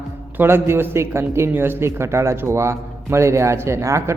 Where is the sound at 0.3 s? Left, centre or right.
Right.